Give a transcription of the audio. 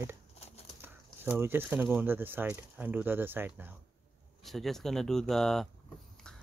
So we're just gonna go on the other side and do the other side now. So just gonna do the